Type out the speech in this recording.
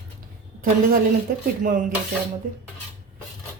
थंड झाल्यानंतर पीठ मळून घ्यायचं यामध्ये.